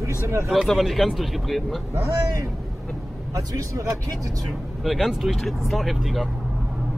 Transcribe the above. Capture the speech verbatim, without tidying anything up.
Du hast aber nicht ganz durchgetreten, ne? Nein! Als würdest du eine Rakete zünden. Wenn du ganz durchtrittst, ist es noch heftiger.